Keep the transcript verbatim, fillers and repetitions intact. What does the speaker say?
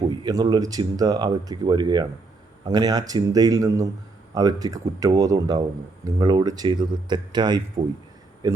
എന്നുള്ളൊരു ചിന്ത ആ വ്യക്തിക്ക് വരികയാണ്. അങ്ങനെ ആ ചിന്തയിൽ നിന്നും ആ വ്യക്തിക്ക് കുറ്റബോധം ഉണ്ടാവുന്നു. നിങ്ങളോട് ചെയ്തത് തെറ്റായിപ്പോയി.